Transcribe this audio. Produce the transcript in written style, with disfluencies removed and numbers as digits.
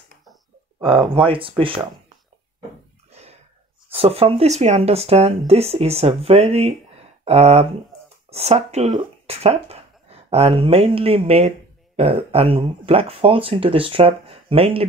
white's bishop. So from this we understand this is a very subtle trap, and mainly made, and black falls into this trap mainly.